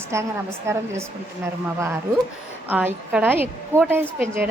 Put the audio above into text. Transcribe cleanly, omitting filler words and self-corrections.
సాష్టాంగ నమస్కారం చేసుకుంటున్నారు మా వారు. ఇక్కడ ఎక్కువ టైం స్పెండ్ చేయడం.